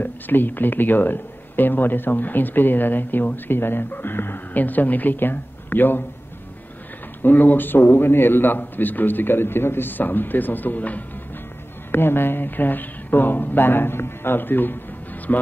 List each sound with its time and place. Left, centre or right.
0.0 s speech: left
7.2 s speech: left
11.9 s speech: left